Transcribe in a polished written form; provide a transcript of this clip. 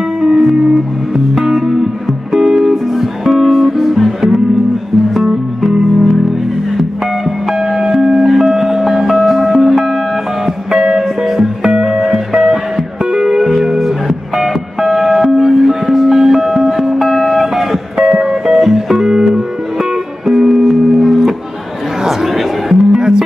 God, that's